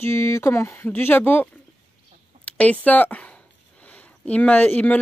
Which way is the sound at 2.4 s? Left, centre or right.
Centre.